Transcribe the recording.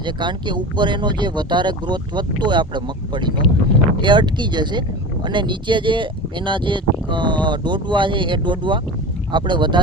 છે, કારણ કે ઉપર એનો જે વધારે ગ્રોથ વધતો હોય આપણે મગફળીનો એ અટકી જશે અને નીચે જે એના જે દોડવા છે એ દોડવા આપણે વધારે.